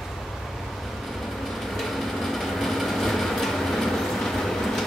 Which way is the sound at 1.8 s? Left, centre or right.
Centre.